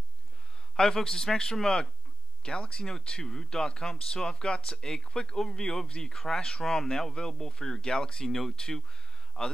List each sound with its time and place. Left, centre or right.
0.7 s speech: centre
8.3 s speech: centre
8.5 s speech: centre